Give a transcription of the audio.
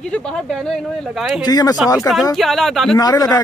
ये जो बाहर बैनर इन्होंने लगाए हैं जी, ये मैं सवाल करता की आला अदालत नारे लगाए।